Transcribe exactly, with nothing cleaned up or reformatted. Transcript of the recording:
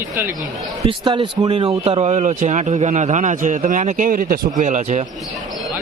પિસ્તાલીસ ગુણીનો ઉતારો આવેલો છે. આઠ વીઘાના ધાણા છે. તમે આને કેવી રીતે સૂકવેલા છે?